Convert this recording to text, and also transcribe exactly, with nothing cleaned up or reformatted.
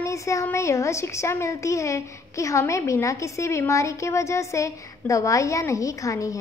से हमें यह शिक्षा मिलती है कि हमें बिना किसी बीमारी के वजह से दवाइयाँ नहीं खानी है।